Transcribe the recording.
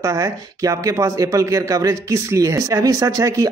है कि आपके पास Apple care coverage किस लिए है। यह भी सच है कि।